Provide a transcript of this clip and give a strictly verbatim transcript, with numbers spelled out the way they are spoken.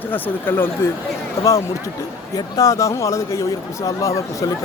கல்ல வந்து தவாவை முடிச்சுட்டு எட்டாவதாகவும் வலது கையை உயர்த்தி அல்லாஹ் சொல்லி.